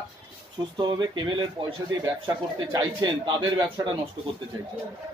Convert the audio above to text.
সুস্থভাবে কেবেলের পয়সা দিয়ে ব্যবসা করতে চাইছেন তাদের ব্যবসাটা নষ্ট করতে চাইছেন।